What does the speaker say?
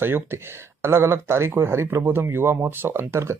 સહયોગથી અલગ અલગ તારીખોએ હરિપ્રબોધમ યુવા મહોત્સવ અંતર્ગત.